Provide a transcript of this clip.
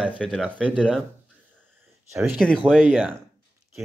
Etcétera, etcétera. ¿Sabéis qué dijo ella? Que